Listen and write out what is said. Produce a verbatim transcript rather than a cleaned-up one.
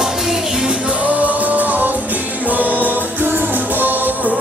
日の記憶を。